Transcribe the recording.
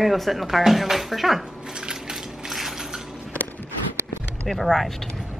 Gonna go sit in the car and wait for Sean. We have arrived.